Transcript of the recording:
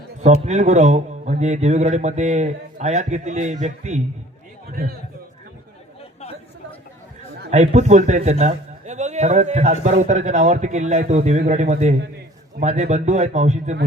स्वप्नील गुरव म्हणजे देवीगुराडीमध्ये आयात घेतलेली व्यक्ती, ऐपूत बोलता येईल त्यांना. खरंच सातबारा उताराच्या नावावरती केलेला आहे तो देवीगुराडीमध्ये. माझे बंधू आहेत, मावशीचे.